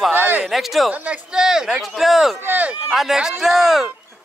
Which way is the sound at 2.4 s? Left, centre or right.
Right.